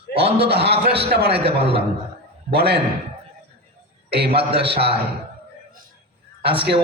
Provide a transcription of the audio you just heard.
অন্তত হাফেজটা বানাইতে পারলাম না। বলেন, এই মাদ্রাসায় আজকে।